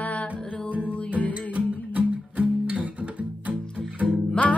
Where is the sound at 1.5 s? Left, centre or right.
Right.